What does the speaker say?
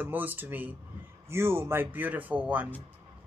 The most to me. You, my beautiful one.